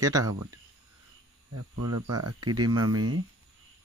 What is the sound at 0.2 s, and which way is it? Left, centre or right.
Speech, right.